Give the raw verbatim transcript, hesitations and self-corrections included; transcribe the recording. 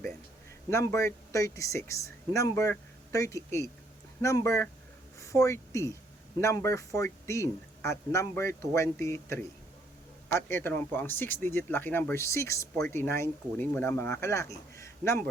Number thirty-six, number thirty-eight, number forty, number fourteen, at number twenty-three. At ito naman po ang six-digit lucky number six forty-nine. Kunin mo na mga kalaki. Number